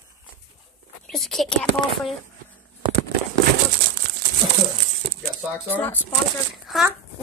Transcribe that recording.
Just a Kit Kat bar for you. You got socks on? It's not sponsored. Huh?